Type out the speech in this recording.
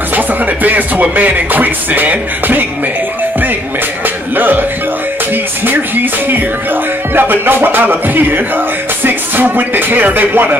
Cause what's 100 bands to a man in quicksand? Big man, look. He's here, he's here. Never know where I'll appear. 6'2" with the hair, they wanna.